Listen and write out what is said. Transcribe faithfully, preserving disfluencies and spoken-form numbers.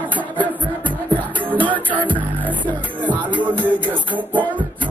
Alo niggas,